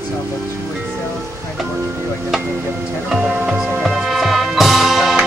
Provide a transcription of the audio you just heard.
Ensemble 2 itself kind of works for you. I guess maybe you have a tenor player missing, or that's what's happening in percussion.